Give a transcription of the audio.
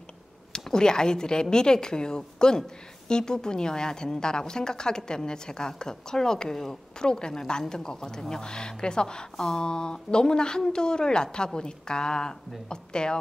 우리 아이들의 미래 교육은 이 부분이어야 된다라고 생각하기 때문에 제가 그 컬러 교육 프로그램을 만든 거거든요. 그래서 너무나 한둘을 낳다 보니까 네. 어때요?